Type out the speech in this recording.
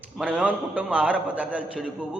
మనం ఏమనుకుంటాం, ఆహార పదార్థాలు చెడిపోవు.